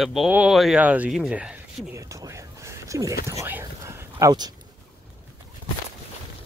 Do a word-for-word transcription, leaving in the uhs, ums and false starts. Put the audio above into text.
Boy, Ozzy, give me that. Give me that toy. Give me that toy. Out.